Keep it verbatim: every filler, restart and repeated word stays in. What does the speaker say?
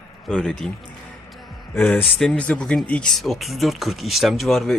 Öyle diyeyim. Ee, sistemimizde bugün X otuz dört kırk işlemci var ve